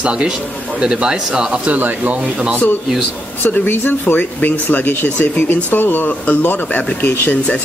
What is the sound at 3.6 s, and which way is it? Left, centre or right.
Speech, left.